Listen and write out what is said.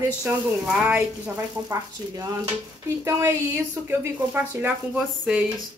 Deixando um like, já vai compartilhando. Então é isso que eu vim compartilhar com vocês.